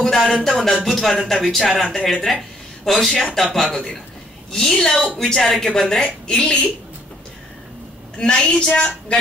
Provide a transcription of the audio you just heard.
ಬಹುದಾದಂತ ಒಂದು ಅದ್ಭುತವಾದಂತ ವಿಚಾರ ಅಂತ ಹೇಳಿದ್ರೆ ಬಹುಶಃ ತಪ್ಪಾಗೋದಿಲ್ಲ. ಈ ಲವ್ ವಿಚಾರಕ್ಕೆ ಬಂದ್ರೆ ಇಲ್ಲಿ ನೈಜ.